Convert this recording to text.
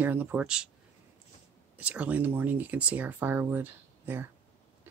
Here on the porch. It's early in the morning. You can see our firewood there.